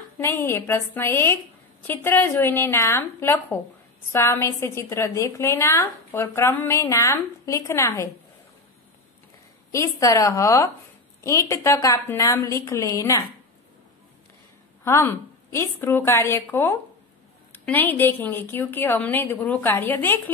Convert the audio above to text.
नहीं है। प्रश्न 1, चित्र જોઈને નામ લખો। सामने से चित्र देख लेना और क्रम में नाम लिखना है। इस तरह ईंट तक आप नाम लिख लेना। हम इस गृह कार्य को नहीं देखेंगे क्योंकि हमने गृह कार्य देख।